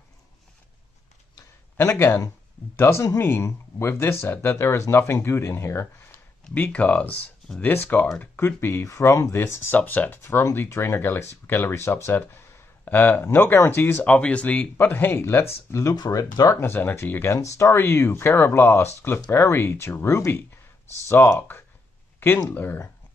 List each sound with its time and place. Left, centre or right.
1.8 s speech: left
6.5 s speech: left
8.8 s speech: left
9.8 s speech: left
14.0 s speech: centre; by 15.9 s left
15.9 s speech: left
16.5 s speech: left